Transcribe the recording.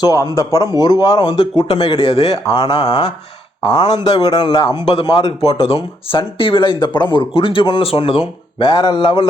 So அந்த படம் ஒரு வாரம் வந்து கூட்டமே கிடையாது. ஆனால் ஆனந்த விகடனில் 50 மார்க் போட்டதும் சன் டிவியில் இந்த படம் ஒரு குறிஞ்சி மலர்னு சொன்னதும் வேற லெவலில்.